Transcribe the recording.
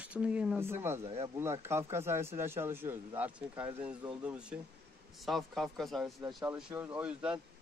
Isırmazlar ya. Bunlar Kafkas arısıyla çalışıyoruz. Biz Artvin Karadeniz'de olduğumuz için saf Kafkas arısıyla çalışıyoruz. O yüzden.